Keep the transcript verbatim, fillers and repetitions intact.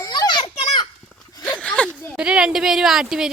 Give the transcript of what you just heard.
ഇവര് രണ്ടുപേരും ആട്ടി വരും.